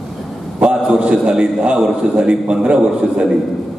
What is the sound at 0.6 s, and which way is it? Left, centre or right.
A man's voice, centre.